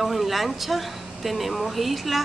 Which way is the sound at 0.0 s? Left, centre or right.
Centre.